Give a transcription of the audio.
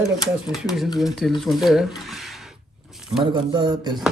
యొక్క స్పెసిఫికేషన్స్ గురించి తెలుసుకుంటే మనకు అంతా తెలుసు.